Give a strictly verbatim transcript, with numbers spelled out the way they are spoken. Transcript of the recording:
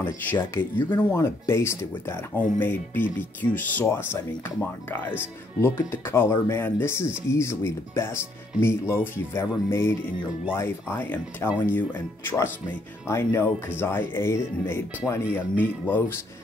To check it. You're gonna wanna baste it with that homemade B B Q sauce. I mean, come on, guys. Look at the color, man. This is easily the best meatloaf you've ever made in your life. I am telling you, and trust me, I know 'cause I ate it and made plenty of meatloafs.